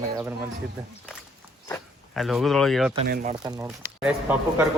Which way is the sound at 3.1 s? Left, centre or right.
Right.